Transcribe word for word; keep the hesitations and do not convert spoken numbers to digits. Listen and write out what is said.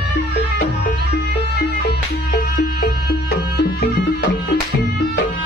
(no speech)